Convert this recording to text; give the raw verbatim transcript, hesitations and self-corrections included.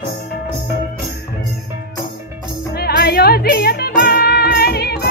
आयो जियत।